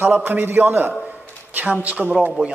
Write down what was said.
Talab qilmaydigani kam chiqimroq bo'lgan.